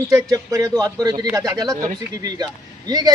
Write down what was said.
ಮುಂಚೆ ಚೆಕ್ ಬರೆಯೋದು, ಅದು ಬರೆಯೋದು, ಈಗ ಅದೆಲ್ಲ ತಪ್ಪಿಸಿದೀವಿ. ಈಗ.